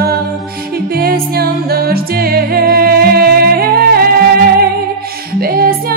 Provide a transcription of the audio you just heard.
и песням дождей, песням.